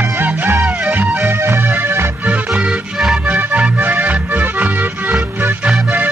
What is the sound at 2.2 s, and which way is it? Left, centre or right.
Music, right.